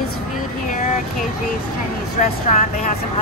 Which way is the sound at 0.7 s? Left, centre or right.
Left.